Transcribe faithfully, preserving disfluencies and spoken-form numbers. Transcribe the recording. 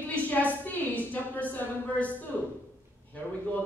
Ecclesiastes chapter seven verse two. Here we go.